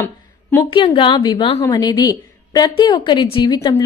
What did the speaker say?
ముఖ్యంగా వివాహం అనేది ప్రతి ఒక్కరి జీవితంలో.